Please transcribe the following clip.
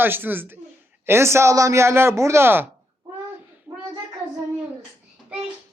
Açtınız. En sağlam yerler burada. Burada kazanıyoruz. Belki.